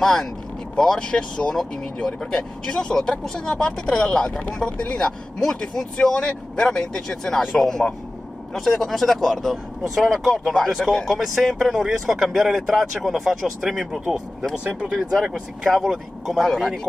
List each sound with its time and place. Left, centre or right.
0.0 s speech: centre
15.6 s speech: centre